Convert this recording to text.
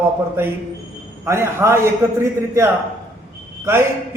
वापरता येईल आणि हा एकत्रितरित्या काय.